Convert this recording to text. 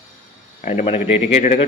And మనకి డెడికేటెడ్గా.